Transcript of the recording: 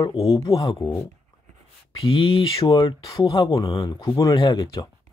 Of하고 be sure to하고는 구분을 해야겠죠.